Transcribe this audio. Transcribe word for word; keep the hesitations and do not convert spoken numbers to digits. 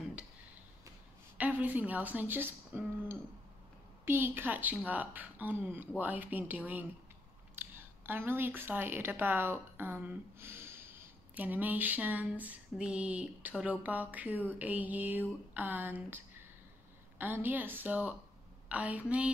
And everything else, and just mm, be catching up on what I've been doing. I'm really excited about um, the animations, the Totobaku A U, and, and yeah, so I've made